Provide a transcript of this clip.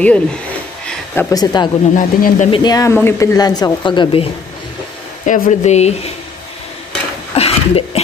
Yun. Tapos itago na natin yung damit ni Among yung pinlansa ko kagabi. Everyday. Ah, hindi.